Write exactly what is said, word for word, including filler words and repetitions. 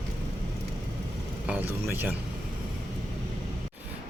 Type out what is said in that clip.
Aldığım mekan.